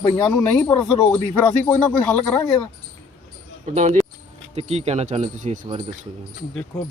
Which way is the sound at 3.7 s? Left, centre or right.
Right.